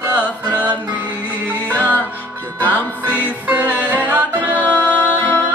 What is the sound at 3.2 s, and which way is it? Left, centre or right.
Music, right.